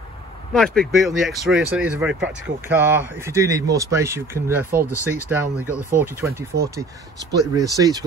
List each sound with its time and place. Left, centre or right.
0.5 s speech: centre
6.5 s speech: right
7.3 s speech: centre